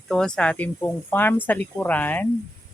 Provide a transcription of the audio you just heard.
Ito sa ating pong farm sa likuran.